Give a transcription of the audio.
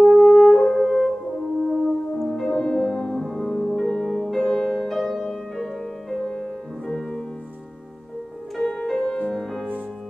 (no speech)